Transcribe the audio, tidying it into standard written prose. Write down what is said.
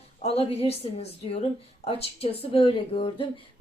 Alabilirsiniz diyorum. Açıkçası böyle gördüm.